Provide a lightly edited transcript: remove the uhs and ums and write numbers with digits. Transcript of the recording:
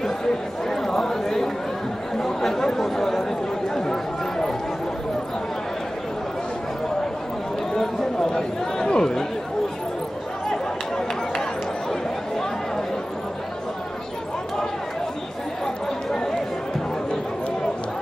Foi.